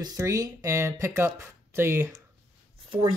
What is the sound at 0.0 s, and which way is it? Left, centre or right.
Speech, right.